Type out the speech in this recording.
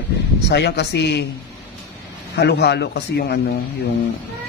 Sayang kasi halo-halo kasi yung ano, yung.